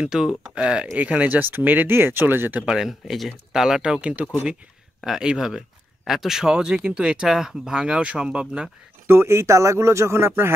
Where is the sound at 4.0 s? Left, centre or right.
Right.